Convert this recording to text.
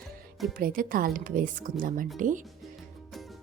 ఇప్పుడైతే తాలింపు వేసుకుందామండి.